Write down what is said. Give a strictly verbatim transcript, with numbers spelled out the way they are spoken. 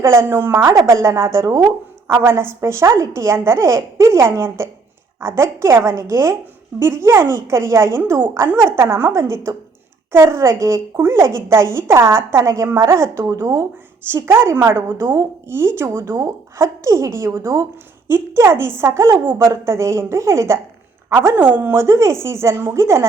ಗಳನ್ನು ಮಾಡಬಲ್ಲನಾದರೂ ಅವನ ಸ್ಪೆಷಾಲಿಟಿ ಅಂದರೆ ಬಿರಿಯಾನಿಯಂತೆ. ಅದಕ್ಕೆ ಅವನಿಗೆ ಬಿರಿಯಾನಿ ಕರಿಯ ಎಂದು ಅನ್ವರ್ಥನಾಮ ಬಂದಿತ್ತು. ಕರ್ರಗೆ ಕುಳ್ಳಗಿದ್ದ ಈತ ತನಗೆ ಮರ ಹತ್ತುವುದು, ಶಿಕಾರಿ ಮಾಡುವುದು, ಈಜುವುದು, ಹಕ್ಕಿ ಹಿಡಿಯುವುದು ಇತ್ಯಾದಿ ಸಕಲವೂ ಬರುತ್ತದೆ ಎಂದು ಹೇಳಿದ. ಅವನು ಮದುವೆ ಸೀಸನ್ ಮುಗಿದ.